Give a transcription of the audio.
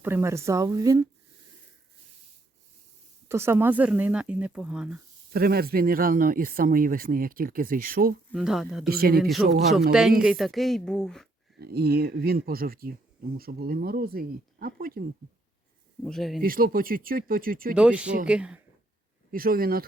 Примерзав він, то сама зернина і непогана. Примерз він і рано із самої весни, як тільки зайшов, Да, дуже ще не він пішов гарно в ліс. жовтенький такий був. І він пожовтів, тому що були морози. А потім Уже він пішло по чуть-чуть, по чуть-чуть, і дощики. пішов він.